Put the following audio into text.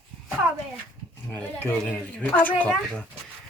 Evet, gördüğünüz gibi küçük kapıda.